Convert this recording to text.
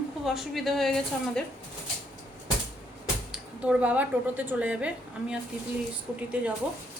খুব অসুবিধা হয়ে গেছে আমাদের। তোর বাবা টোটোতে চলে যাবে, আমি আর তিতলি স্কুটিতে যাব।